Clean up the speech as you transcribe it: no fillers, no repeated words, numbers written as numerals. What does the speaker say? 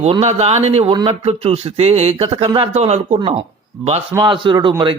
ఉన్నదానిని ఉన్నట్లు చూసితే గత కందార్థం అనుకున్నాం. భస్మాసురుడు మరి.